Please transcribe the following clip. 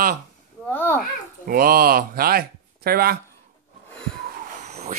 哇！哇，来吹吧。